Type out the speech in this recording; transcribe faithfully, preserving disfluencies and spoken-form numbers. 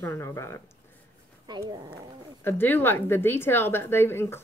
Gonna know about it. I do like the detail that they've included.